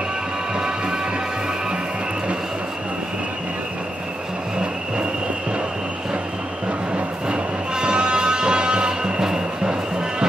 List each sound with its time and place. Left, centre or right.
7.2 s music: right